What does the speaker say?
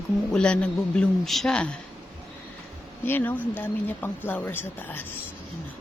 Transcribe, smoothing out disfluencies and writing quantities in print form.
Umuulan, nagbo-bloom siya. Yan o, ang dami niya pang flower sa taas. Yan o.